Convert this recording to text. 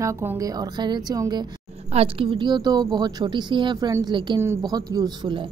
ठाक होंगे और खैरियत से होंगे। आज की वीडियो तो बहुत छोटी सी है फ्रेंड्स, लेकिन बहुत यूज़फुल है।